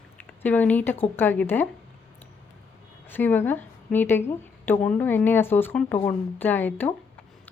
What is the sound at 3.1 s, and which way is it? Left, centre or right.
A woman's voice, centre.